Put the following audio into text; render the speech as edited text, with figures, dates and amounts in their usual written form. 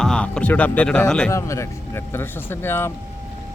കുറച്ചുകൂടെ അപ്ഡേറ്റഡ് ആണല്ലേ? രക്തരക്ഷസിന്റെ ആ.